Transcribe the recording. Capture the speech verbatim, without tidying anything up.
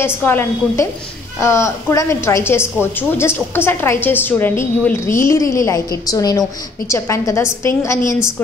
చేసుకోవాలనుకుంటే కూడా మీరు ట్రై చేసుకోవచ్చు. జస్ట్ ఒక్కసారి ట్రై చేసి చూడండి, you will really really like it. So నేను మీకు చెప్పాను కదా, స్ప్రింగ్ అనియన్స్.